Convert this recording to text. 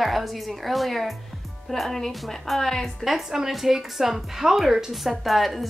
I was using earlier, put it underneath my eyes. Next, I'm gonna take some powder to set that. This